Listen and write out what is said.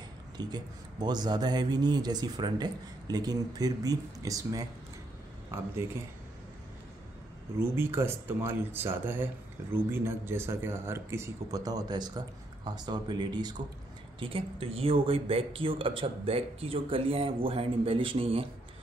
ठीक है। बहुत ज़्यादा हैवी नहीं है जैसी फ्रंट है, लेकिन फिर भी इसमें आप देखें रूबी का इस्तेमाल ज़्यादा है। रूबी नग जैसा कि हर किसी को पता होता है इसका, ख़ासतौर पे लेडीज़ को, ठीक है। तो ये हो गई बैक की। अच्छा, बैक की जो कलियां हैं वो हैंड एम्बेलिश नहीं है।